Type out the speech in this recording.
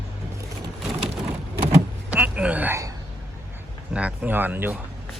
หนักหย่อนอยู่